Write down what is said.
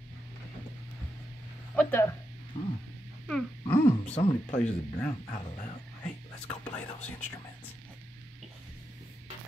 What the? Somebody plays the drum. I love. Hey, let's go play those instruments.